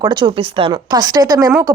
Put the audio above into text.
కూడా చూపిస్తాను. ఫస్ట్ అయితే మేము ఒక